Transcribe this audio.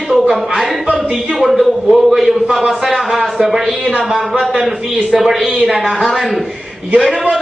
തൂക്കം അല്പം തീ കൊണ്ട് പോവുകയും ഫഗസലഹ 70 മർറത്തൻ ഫീ 70 നഹറൻ, 70